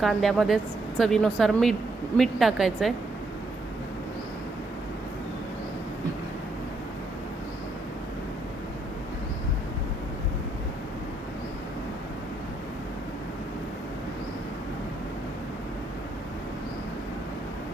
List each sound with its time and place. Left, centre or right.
0.0 s a woman's voice: centre